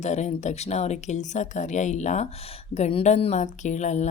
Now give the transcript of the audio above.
ಅಂದ ತಕ್ಷಣ ಅವ್ರಿಗೆ ಕೆಲಸ ಕಾರ್ಯ ಇಲ್ಲ, ಗಂಡನ ಮಾತು ಕೇಳಲ್ಲ.